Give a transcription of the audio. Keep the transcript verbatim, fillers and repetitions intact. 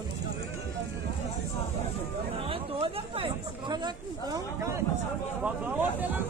Não, é doido, rapaz. Jogar com então, cara.